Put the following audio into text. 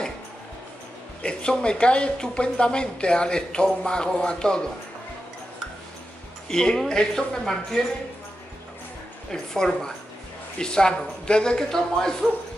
Esto me cae estupendamente al estómago, a todo. Y esto me mantiene en forma y sano. Desde que tomo eso,